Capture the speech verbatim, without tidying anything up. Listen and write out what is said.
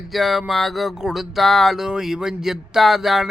லட்சமாக கொடுத்தாலும் இவன் செத்தாதானே.